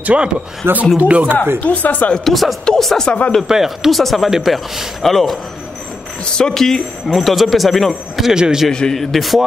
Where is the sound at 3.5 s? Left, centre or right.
Centre.